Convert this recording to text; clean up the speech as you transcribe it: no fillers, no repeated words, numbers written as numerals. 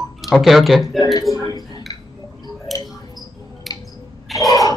Okay.